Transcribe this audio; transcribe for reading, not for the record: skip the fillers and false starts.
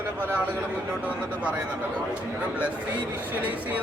പല ആളുകളും മുന്നോട്ട് വന്നിട്ട് പറയുന്നുണ്ടല്ലോ. ഇപ്പൊ ബ്ലസ്സി വിഷ്വലൈസ് ചെയ്ത.